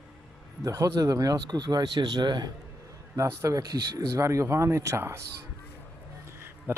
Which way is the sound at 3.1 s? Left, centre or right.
Right.